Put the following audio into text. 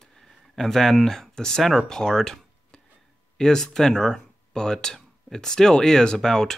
And then the center part is thinner, but it still is about